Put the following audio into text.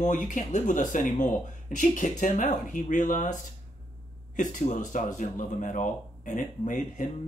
You can't live with us anymore. And she kicked him out, and he realized his two eldest daughters didn't love him at all, and it made him